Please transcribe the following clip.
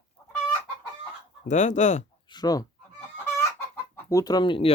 Да, що? Утром.